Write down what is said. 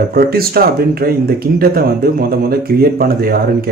Protista அப்படின்ற இந்த கிங்டத்தை வந்து முத கிரியேட் பண்ணது யாருன்னு.